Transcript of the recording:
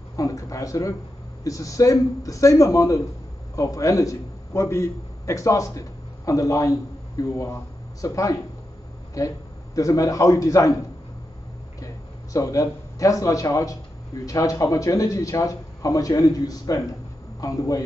on the capacitor, it's the same amount of energy will be exhausted on the line you are supplying. Okay? Doesn't matter how you design it. Okay? So that Tesla charge, you charge how much energy you charge, how much energy you spend on the way.